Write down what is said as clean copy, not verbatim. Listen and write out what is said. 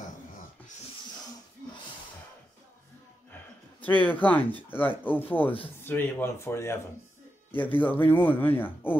Three of a kind, like all fours. 3, 1, 4, the other. Yeah, but you got to bring them all, haven't you? All.